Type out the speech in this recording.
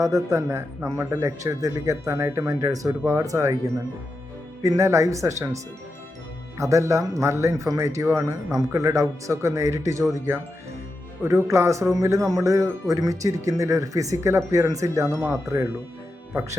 തന്നെ നമ്മുടെ ലക്ഷ്യത്തിലേക്ക് എത്താനായിട്ട് മെൻറ്റേഴ്സ് ഒരുപാട് സഹായിക്കുന്നുണ്ട്. പിന്നെ ലൈവ് സെഷൻസ്, അതെല്ലാം നല്ല ഇൻഫർമേറ്റീവാണ്. നമുക്കുള്ള ഡൗട്ട്സൊക്കെ നേരിട്ട് ചോദിക്കാം. ഒരു ക്ലാസ് റൂമിൽ നമ്മൾ ഒരുമിച്ചിരിക്കുന്നില്ല, ഒരു ഫിസിക്കൽ അപ്പിയറൻസ് ഇല്ല എന്ന് മാത്രമേ ഉള്ളൂ. പക്ഷേ.